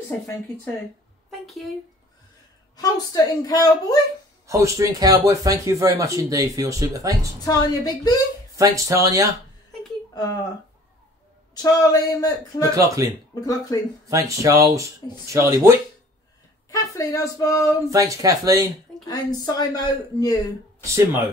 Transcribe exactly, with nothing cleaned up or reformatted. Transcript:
Say thank you too. Thank you. Holster in Cowboy. Holster in Cowboy, thank you very much indeed for your super thanks. Tanya Bigby. Thanks, Tanya. Thank you. Uh, Charlie McLaughlin. McLaughlin. McLaughlin. Thanks, Charles. Charlie Boy. Kathleen Osborne. Thanks, Kathleen. Thank you. And Simo New. Simo.